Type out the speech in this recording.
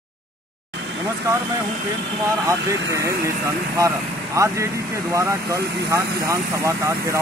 नमस्कार, मैं हूं प्रेम कुमार, आप देख रहे हैं नेशन भारत। आरजेडी के द्वारा कल बिहार विधानसभा का घेराव।